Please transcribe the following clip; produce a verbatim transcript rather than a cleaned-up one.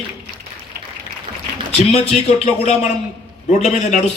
చిమ్మ చీకట్లో కూడా మనం రోడ్ల మీద నడుస్తూ.